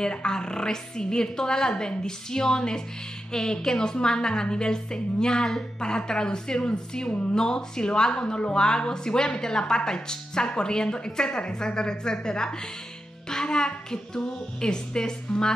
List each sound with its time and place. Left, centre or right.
0.0 s a woman's voice: left
7.1 s speech: left
7.3 s a woman's voice: left
13.3 s music: left
14.1 s a woman's voice: left